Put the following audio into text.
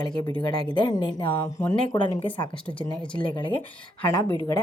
ಬಿಡುಗಡೆ ಆಗಿದೆ. ಮೊನ್ನೆ ಕೂಡ ನಿಮಗೆ ಸಾಕಷ್ಟು ಜಿಲ್ಲೆಗಳಿಗೆ ಹಣ ಬಿಡುಗಡೆ.